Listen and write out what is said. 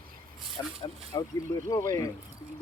เอาทีมเบอร์โทรไว้